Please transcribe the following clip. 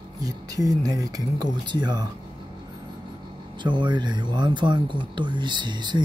熱天氣警告之下，再嚟玩返個對時先。